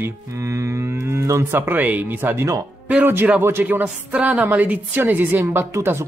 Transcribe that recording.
Non saprei, mi sa di no. Però gira voce che una strana maledizione si sia imbattuta su